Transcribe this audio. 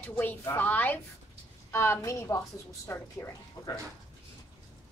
To wave 5, mini bosses will start appearing. Okay.